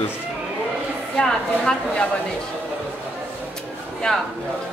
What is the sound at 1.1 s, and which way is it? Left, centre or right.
Speech, centre.